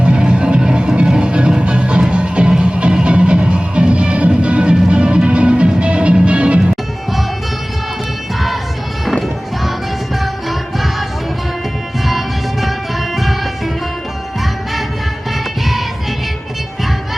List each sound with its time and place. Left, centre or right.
0.0 s music: centre
10.2 s music: centre
12.0 s music: centre